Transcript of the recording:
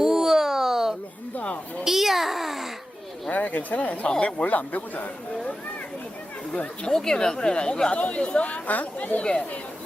우와. 이야. 아, 괜찮아요. 저 원래 안 배고 자요. 목에 왜 그래? 목에 아토피 있어? 어? 목에.